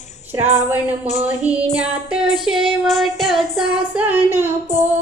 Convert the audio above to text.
श्रावण महिन्यात शेवटचा सण.